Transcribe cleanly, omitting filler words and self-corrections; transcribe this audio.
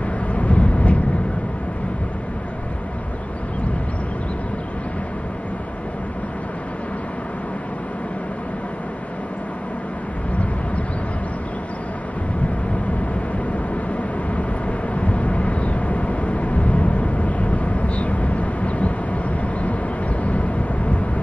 (no speech)